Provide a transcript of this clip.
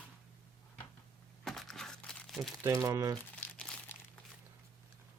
I tutaj mamy.